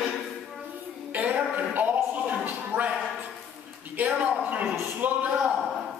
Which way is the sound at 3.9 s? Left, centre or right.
Right.